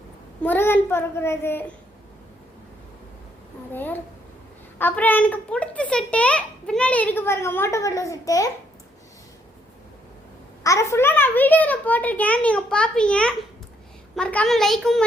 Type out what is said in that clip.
முருகன் பிறக்கிறது நிறைய இருக்கு. அப்புறம் எனக்கு பிடிச்ச செட்டு பின்னாடி இருக்கு பாருங்க, Motu Patlu set. அதை ஃபுல்லாக நான் வீடியோவில் போட்டிருக்கேன், நீங்கள் பார்ப்பீங்க. மறக்காமல் லைக்கும்.